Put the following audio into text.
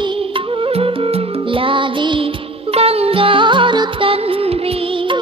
లాలి బంగారు తండ్రి.